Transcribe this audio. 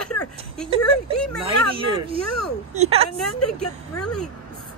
He may outlive you. Yes. And then they get really.